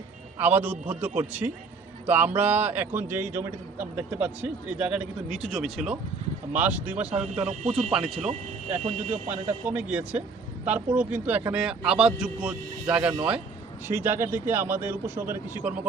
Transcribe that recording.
আবাদ উদ্বুদ্ধ করছি। তো আমরা এখন যেই জমিটি আমরা দেখতে পাচ্ছি, এই জায়গাটা কিন্তু নিচু জমি ছিল। মাস 2 মাস আগে কিন্তু অনেক প্রচুর পানি ছিল। এখন যদিও পানিটা কমে গিয়েছে, তারপরেও কিন্তু এখানে আবাদযোগ্য জায়গা নয়। সেই জায়গাটিকে আমাদের উপসহকারী কৃষি কর্মকর্তা।